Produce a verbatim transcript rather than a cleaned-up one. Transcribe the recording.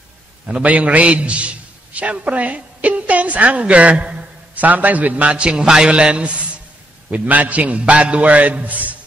Ano ba yung rage? Siyempre, intense anger. Sometimes with matching violence, with matching bad words.